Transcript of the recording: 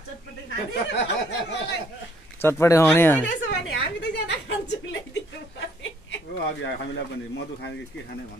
चटपटे खाने। चटपटे खुवाउने। त्यसो भने हामी दुईजना खान्छौँ, ल्याइदिनु। हो, अघि हामीलाई पनि मधु खाने कि के खाने।